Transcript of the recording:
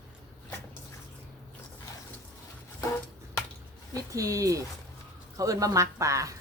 วิธี เขาเอิ้นว่าหมักปลา